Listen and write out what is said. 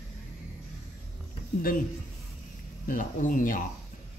Đinh là u nhọt.